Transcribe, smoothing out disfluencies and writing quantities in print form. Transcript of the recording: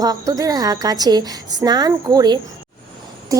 ভক্তদের কাছে স্নান করে।